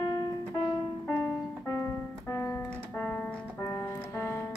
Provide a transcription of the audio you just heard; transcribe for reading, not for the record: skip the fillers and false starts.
(no speech)